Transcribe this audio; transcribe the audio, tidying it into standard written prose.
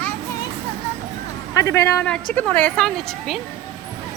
Hadi beraber çıkın oraya, sen de çık bin.